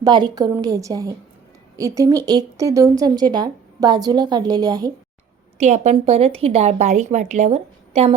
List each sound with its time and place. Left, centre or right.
0.0 s speech: centre
5.5 s speech: right